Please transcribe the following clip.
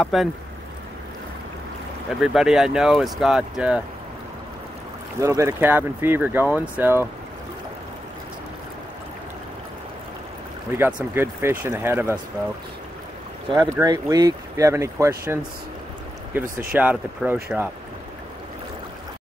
Happen. Everybody I know has got a little bit of cabin fever going, so we got some good fishing ahead of us, folks. So have a great week. If you have any questions, give us a shout at the Pro Shop.